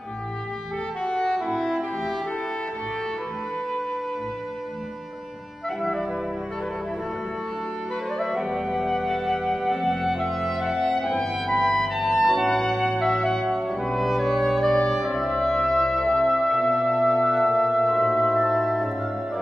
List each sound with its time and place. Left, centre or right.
1.0 s music: centre
1.3 s music: centre
8.2 s music: centre